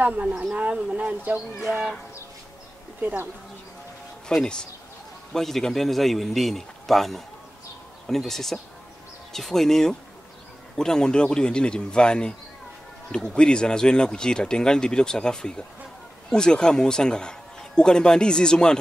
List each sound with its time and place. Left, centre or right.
0.0 s speech: centre
3.0 s speech: right
4.3 s a man's voice: centre